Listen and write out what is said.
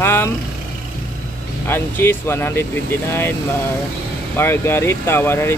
Ham and cheese 129, margarita.